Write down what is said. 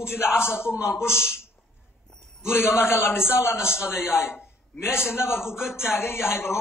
Carsha uma nqush. Guriga marka la dhisaa la nashqadeeyaay, meesha nabarku ka taagan yahay bal.